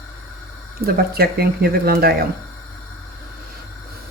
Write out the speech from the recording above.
Zobaczcie, jak pięknie wyglądają.